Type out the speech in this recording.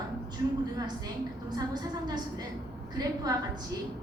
중고등학생 교통사고 사상자 수는 그래프와 같이.